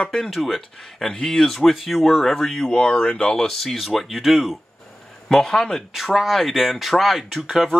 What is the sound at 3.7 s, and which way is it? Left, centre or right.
Speech, centre.